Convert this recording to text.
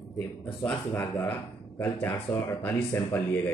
स्वास्थ्य विभाग द्वारा कल 448 सैंपल लिए गए।